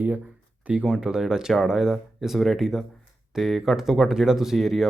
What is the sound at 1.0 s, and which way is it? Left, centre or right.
Speech, centre.